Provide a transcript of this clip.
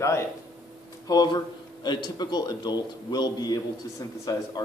Diet. However, a typical adult will be able to synthesize.